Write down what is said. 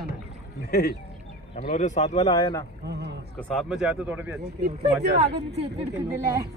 नहीं, हम लोग साथ वाला आया ना, उसके साथ में जाते थोड़ा भी अच्छा। ഇപ്പൊ ഇജ്ജ് ഭാഗം ചേർത്തെടുക്കുന്നില്ലേ?